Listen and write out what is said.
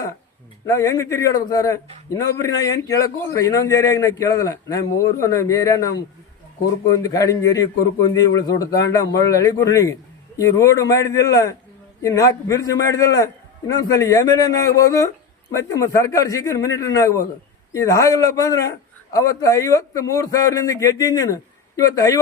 ನಾವು ಹೆಂಗೆ ತಿರುಗಾಡ್ಬೇಕು ಸರ್? ಇನ್ನೊಬ್ರಿಗೆ ನಾ ಏನು ಕೇಳಕ್ಕೆ ಹೋದ್ರೆ ಇನ್ನೊಂದು ಏರಿಯಾಗ ನಾ ಕೇಳೋದಿಲ್ಲ. ನಮ್ಮ ಊರು, ನಮ್ಮ ಏರಿಯಾ, ನಮ್ಮ ಕುರ್ಕುಂದಿ, ಕಾಡಿಂಗೇರಿ, ಕುರ್ಕುಂದಿ, ಉಳಸೋಟ ತಾಂಡ, ಮಳ್ಳಳ್ಳಿ, ಗುರುಳಿಗೆ ಈ ರೋಡ್ ಮಾಡಿದಿಲ್ಲ, ಈ ನಾಲ್ಕು ಬ್ರಿಡ್ಜ್ ಮಾಡಿದಿಲ್ಲ. ಇನ್ನೊಂದ್ಸಲ MLAನ ಆಗ್ಬೋದು, ಮತ್ತು ನಮ್ಮ ಸರ್ಕಾರ ಸಿಕ್ಕರೆ ಮಿನಿಸ್ಟ್ರನ್ನ ಆಗ್ಬೋದು. ಇದು ಆಗಲ್ಲಪ್ಪ ಅಂದ್ರೆ ಅವತ್ತು 53,000ದಿಂದ ಗೆದ್ದಿದ್ದೀನಿ, ಇವತ್ತು.